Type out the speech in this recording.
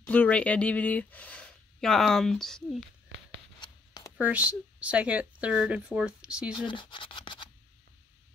Blu-ray and DVD. Got first, second, third, and fourth season.